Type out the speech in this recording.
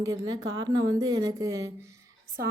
வாங்கியிருந்தேன். காரணம் வந்து எனக்கு.